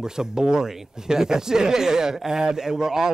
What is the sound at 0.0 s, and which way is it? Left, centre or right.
Speech, right.